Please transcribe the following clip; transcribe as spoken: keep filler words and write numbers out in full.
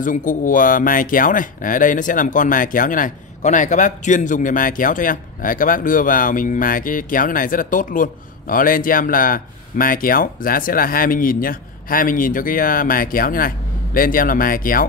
Dụng cụ mài kéo này. Đấy, đây nó sẽ làm con mài kéo như này. Con này các bác chuyên dùng để mài kéo cho em. Đấy, các bác đưa vào mình mài cái kéo như này rất là tốt luôn. Đó, lên cho em là mài kéo, giá sẽ là hai mươi nghìn nhá. hai mươi nghìn cho cái mài kéo như này. Lên cho em là mài kéo.